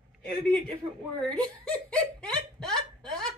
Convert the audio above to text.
It would be a different word.